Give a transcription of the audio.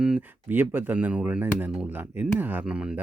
வியப்பை தந்த நூல்னா இந்த நூல் தான். என்ன காரணம்ண்டா?